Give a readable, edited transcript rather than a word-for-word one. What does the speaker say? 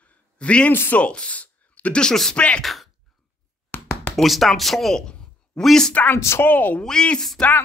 The insults, the disrespect. But we stand tall. We stand tall. We stand.